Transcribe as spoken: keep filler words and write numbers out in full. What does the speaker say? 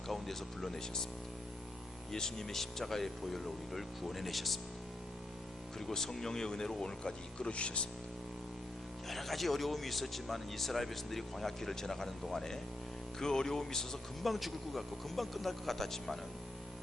가운데서 불러내셨습니다. 예수님의 십자가의 보혈로 우리를 구원해 내셨습니다. 그리고 성령의 은혜로 오늘까지 이끌어 주셨습니다. 여러 가지 어려움이 있었지만 이스라엘 백성들이 광야길을 지나가는 동안에 그 어려움이 있어서 금방 죽을 것 같고 금방 끝날 것 같았지만은